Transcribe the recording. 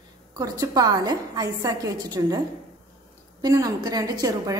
കുറച്ച് പാല് ഐസാക്കി വെച്ചിട്ടുണ്ട്. പിന്നെ നമുക്ക് രണ്ട് ചെറുപഴം.